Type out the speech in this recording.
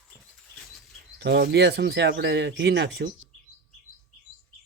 તો 2 ચમચી આપણે ઘી નાખશું.